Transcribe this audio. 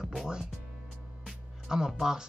Boy. I'm a boxer.